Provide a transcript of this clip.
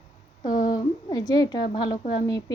তো এই যে এটা ভালো করে আমি।